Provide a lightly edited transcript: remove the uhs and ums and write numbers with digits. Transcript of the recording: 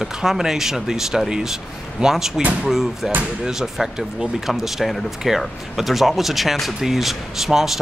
The combination of these studies, once we prove that it is effective, will become the standard of care. But there's always a chance that these small studies